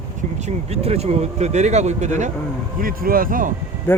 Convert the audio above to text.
지금 밑으로 지금 더 내려가고 있거든요. 물이 들어와서.